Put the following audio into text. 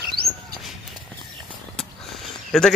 इधर।